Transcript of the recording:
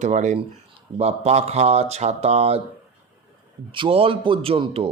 পারেন, বা পাখা, ছাতা, জল পর্যন্ত।